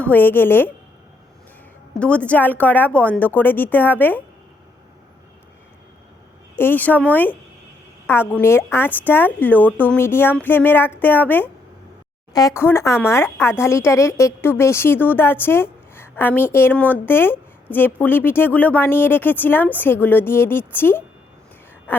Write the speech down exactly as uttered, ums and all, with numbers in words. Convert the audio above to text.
হয়ে গেলে দুধ জাল করা বন্ধ করে দিতে হবে। এই সময় আগুনের আঁচটা low to medium ফ্লেমে রাখতে হবে। এখন আমার আধা লিটারের একটু বেশি দুধ আছে, আমি এর মধ্যে যে পুলি পিঠেগুলো বানিয়ে রেখেছিলাম সেগুলো দিয়ে দিচ্ছি।